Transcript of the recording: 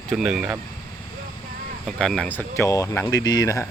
จุดหนึ่งนะครับ ต้องการหนังสักจอหนังดีๆนะฮะ